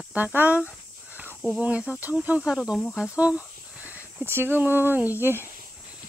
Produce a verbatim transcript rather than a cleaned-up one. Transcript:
갔다가 오봉에서 청평사로 넘어가서 지금은 이게.